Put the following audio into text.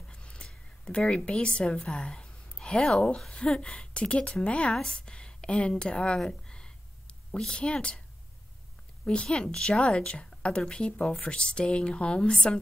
the very base of hell to get to Mass, and we can't judge other people for staying home.